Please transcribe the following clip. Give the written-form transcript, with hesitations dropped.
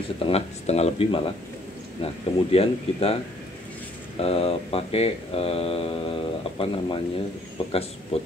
Setengah lebih malah. Nah, kemudian kita pakai apa namanya, bekas.